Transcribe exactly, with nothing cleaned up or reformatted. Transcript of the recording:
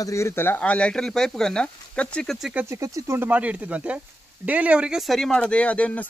ಇರುತ್ತಲ್ಲ, ಆ ಲ್ಯಾಟ್ರಲ್ ಪೈಪ್ಗಳನ್ನ ಕಚ್ಚಿ ಕಚ್ಚಿ ಕಚ್ಚಿ ಕಚ್ಚಿ ತುಂಡು ಮಾಡಿ ಇಡ್ತಿದ್ವಂತೆ. ಡೈಲಿ ಅವರಿಗೆ ಸರಿ ಮಾಡದೆ ಅದನ್ನು.